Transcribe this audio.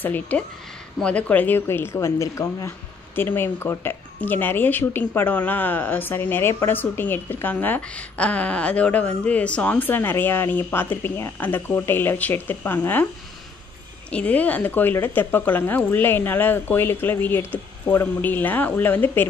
சொல்லிட்டு மொதல் குலதெய்வ கோயிலுக்கு வந்திருக்கோங்க. திருமயம் கோட்டை. இங்கே நிறைய ஷூட்டிங் படம்லாம், சாரி, நிறைய படம் ஷூட்டிங் எடுத்திருக்காங்க. அதோட வந்து சாங்ஸ்லாம் நிறையா நீங்கள் பார்த்துருப்பீங்க, அந்த கோட்டையில் வச்சு எடுத்திருப்பாங்க. இது அந்த கோயிலோட தெப்பக்குளங்க. உள்ளே என்னால் கோயிலுக்குள்ளே வீடியோ எடுத்து போட முடியல. உள்ளே வந்து.